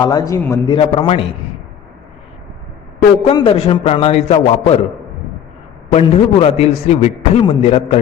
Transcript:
Balaji मंदिराप्रमाणे token दर्शन प्रणालीचा वापर पंढरपुरातील श्री विठ्ठल मंदिरात.